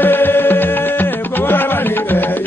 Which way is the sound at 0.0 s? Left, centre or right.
Left.